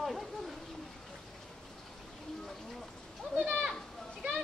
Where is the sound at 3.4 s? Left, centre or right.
Right.